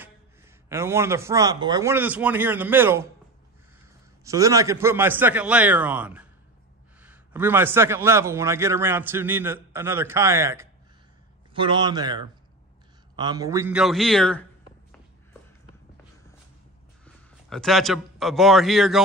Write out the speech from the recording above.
And one in the front, but I wanted this one here in the middle, so then I could put my second layer on. It'll be my second level when I get around to needing another kayak put on there. Where we can go here, attach a bar here going.